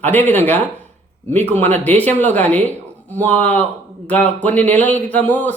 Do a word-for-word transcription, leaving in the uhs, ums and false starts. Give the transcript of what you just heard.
అదేవిధంగా మీకు మన దేశంలో కానీ మా కొన్ని నెలల క్రితము.